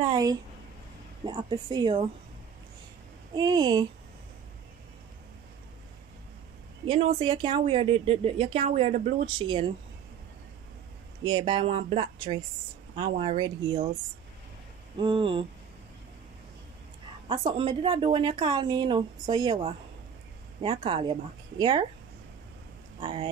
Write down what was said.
Bye. Mi happy fi yuh. Eh. Yuh know seh yuh can wear di blue chain. Yeah, buy one black dress and one red heels. A something mi did a do when yuh call mi, yuh know. So yeah, wah? Mi a call yuh back. Hear? Alright.